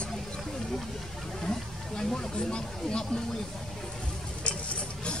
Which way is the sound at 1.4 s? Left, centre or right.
Centre.